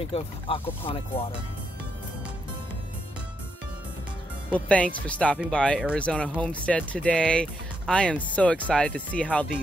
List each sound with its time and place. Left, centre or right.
0.0 s speech: left
4.6 s speech: centre